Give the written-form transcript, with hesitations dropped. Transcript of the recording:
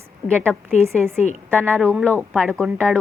Getup తీసేసి తన రూమ్లో పడుకుంటాడు.